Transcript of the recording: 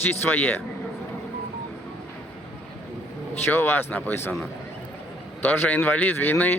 Своє. Що у вас написано? Тоже інвалід війни?